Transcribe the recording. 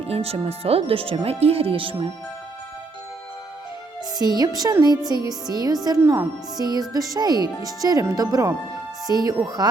Іншими солодощами і грішми. Сію пшеницею, сію зерном, сію з душею і щирим добром, сію у